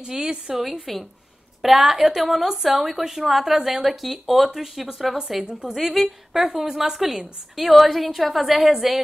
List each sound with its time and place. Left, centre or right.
0.0 s a woman's voice: centre
0.9 s a woman's voice: centre
1.6 s a woman's voice: centre
5.4 s a woman's voice: right
5.8 s a woman's voice: centre